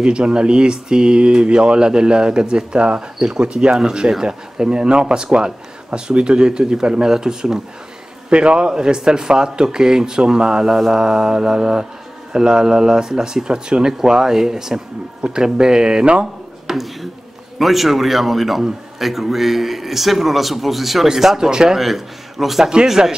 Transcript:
Giornalisti, Viola della Gazzetta del Quotidiano, eccetera. No, Pasquale, ha subito detto di parlare, mi ha dato il suo nome. Però resta il fatto che, insomma, la situazione qua potrebbe, no? Noi ci auguriamo di no. Ecco, è sempre una supposizione che Lo Stato c'è? La Lo Stato Chiesa.